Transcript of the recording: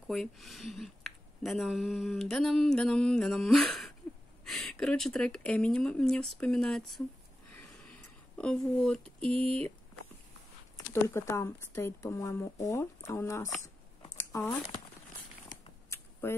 Такой Venom, Venom, Venom, Venom. Короче, трек Эминема мне вспоминается. Вот, и только там стоит, по-моему, О, а у нас А.